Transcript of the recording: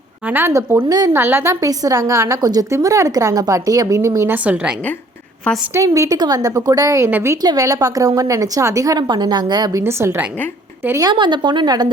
ஆனால் அந்த பொண்ணு நல்லா தான் பேசுகிறாங்க, ஆனால் கொஞ்சம் திமிரா இருக்கிறாங்க பாட்டி அப்படின்னு மீனா சொல்கிறாங்க. ஃபஸ்ட் டைம் வீட்டுக்கு வந்தப்போ கூட என்னை வீட்டில் வேலை பார்க்குறவங்கன்னு நினச்சி அதிகாரம் பண்ணுனாங்க அப்படின்னு சொல்கிறாங்க. தெரியாமல் அந்த பொண்ணு நடந்து.